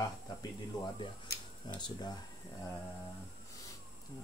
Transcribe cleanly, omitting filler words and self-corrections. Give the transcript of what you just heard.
Tapi di luar dia sudah.